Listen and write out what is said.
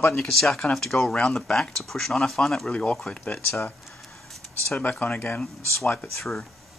Button, you can see I kind of have to go around the back to push it on. I find that really awkward, but let's turn it back on again, swipe it through.